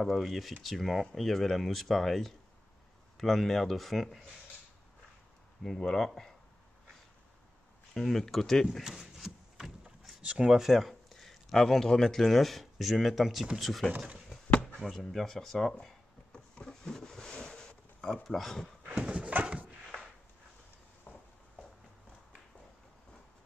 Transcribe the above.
Ah bah oui, effectivement, il y avait la mousse pareil. Plein de merde au fond. Donc voilà. On le met de côté. Ce qu'on va faire, avant de remettre le neuf, je vais mettre un petit coup de soufflette. Moi, j'aime bien faire ça. Hop là.